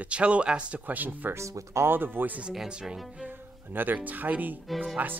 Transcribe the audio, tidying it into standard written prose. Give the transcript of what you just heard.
The cello asks the question first, with all the voices answering. Another tidy, classical.